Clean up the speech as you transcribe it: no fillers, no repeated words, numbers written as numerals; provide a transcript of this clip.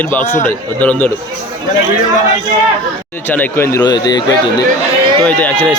Box ఉంటుంది 1400. చాలా ఎక్కువైంది ఈరోజు అయితే, ఎక్కువైతుంది. మొత్తం అయితే యాక్షన్.